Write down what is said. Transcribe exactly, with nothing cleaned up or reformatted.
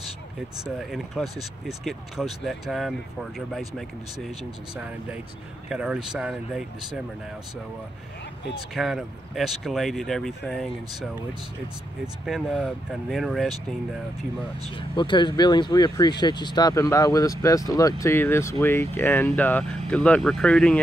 It's uh, and plus it's, it's getting close to that time as far as everybody's making decisions and signing dates. Got an early signing date in December now, so uh, it's kind of escalated everything, and so it's it's it's been uh, an interesting uh, few months. Well, Coach Billings, we appreciate you stopping by with us. Best of luck to you this week, and uh, good luck recruiting.